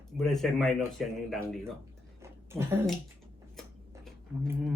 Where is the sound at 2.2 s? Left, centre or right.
Centre.